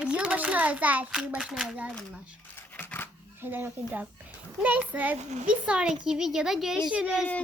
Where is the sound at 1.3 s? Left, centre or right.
Centre.